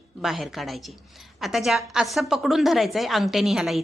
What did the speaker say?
बाहेर काढायची. आता ज्या असं पकडून धरायचं आहे अंगठ्यानी ह्याला.